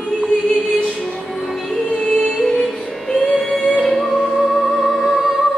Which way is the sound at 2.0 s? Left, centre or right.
Centre.